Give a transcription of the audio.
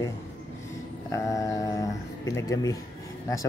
Nasa